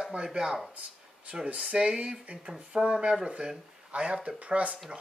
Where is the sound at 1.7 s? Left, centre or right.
Centre.